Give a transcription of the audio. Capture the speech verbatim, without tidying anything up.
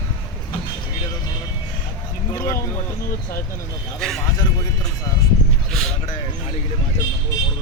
ತಿಂದ್ರು ಅವ್ನು ಹೊಟ್ಟೆ ನೋವು ಸಾಯ್ತಾನೆ. ಯಾವ್ದಾದ್ರು ಮಾಜರ್ಗೆ ಹೋಗಿರ್ತಾರಲ್ಲ ಸರ್, ಅದ್ರ ಒಳಗಡೆ ಗಾಳಿ ಗಿಳಿ ಮಾಜರ್ ನಮ್ಮೂರು.